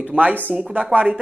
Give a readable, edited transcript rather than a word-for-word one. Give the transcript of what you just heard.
Mais 5 dá